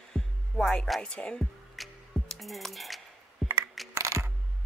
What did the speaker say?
White writing. And then